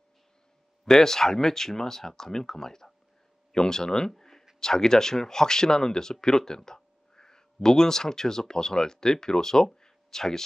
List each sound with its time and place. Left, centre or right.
0.8 s speech: centre
4.1 s a sound: centre
4.6 s speech: centre